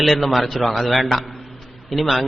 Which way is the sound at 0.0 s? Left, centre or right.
Centre.